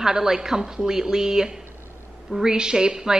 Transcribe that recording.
How to like completely reshape my